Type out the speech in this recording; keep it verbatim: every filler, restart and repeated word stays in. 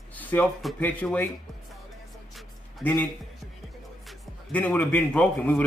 self-perpetuate, then it then it would have been broken. We would